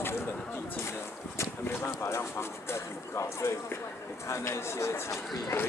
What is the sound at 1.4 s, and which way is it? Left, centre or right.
Speech, left.